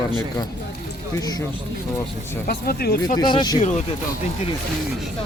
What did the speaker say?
Арніка 1000, салатниця Посмотри, вот 2000. Фотографируй вот это вот интересные вещи.